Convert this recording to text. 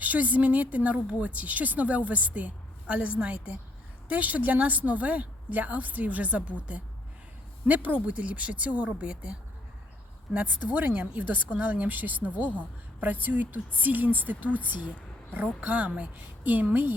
Щось змінити на роботі, щось нове ввести. Але знайте, те, що для нас нове, для Австрії вже забуте. Не пробуйте ліпше цього робити. Над створенням і вдосконаленням щось нового працюють тут цілі інституції роками, і ми.